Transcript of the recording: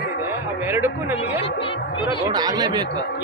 ಇದೆ. ಅವೆರಡಕ್ಕೂ ನಮಗೆ ರೋಡ್ ಆಗ್ಲೇಬೇಕು.